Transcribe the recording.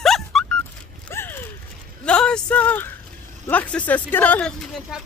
No, sir. Laxi says, get out.